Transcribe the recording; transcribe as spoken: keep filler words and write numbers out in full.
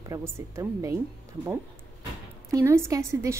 Pra você também, tá bom? E não esquece de deixar